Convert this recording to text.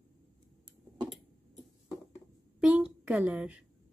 Pink color.